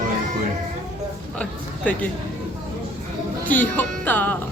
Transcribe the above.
얼굴. 아, 되게 귀엽다.